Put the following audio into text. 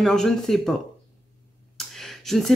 Je ne sais pas. Je ne sais